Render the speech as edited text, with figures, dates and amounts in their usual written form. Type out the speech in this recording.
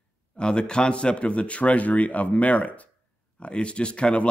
The concept of the treasury of merit. It's just kind of